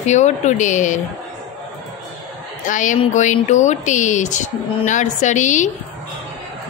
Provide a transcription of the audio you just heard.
You today. I am going to teach nursery.